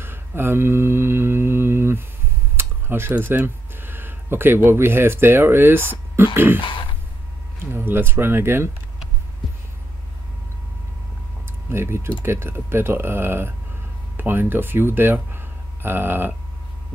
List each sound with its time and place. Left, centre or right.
0.0 s mantra: right
2.5 s a sound: right
4.6 s speech: right
11.7 s speech: right